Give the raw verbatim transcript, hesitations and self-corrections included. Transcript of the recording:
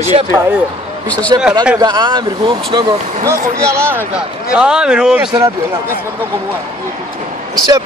Šepa je. Ništa Šepa, radio ga Amir Hubić nogom. Nogom nije lažan ga. Amir Hubić. Nije se nabio, ja. Nogom. Šepa.